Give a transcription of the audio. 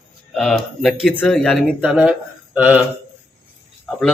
नक्कीच या निमित्तानं आपलं.